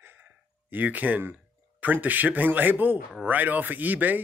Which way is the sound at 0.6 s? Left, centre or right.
Right.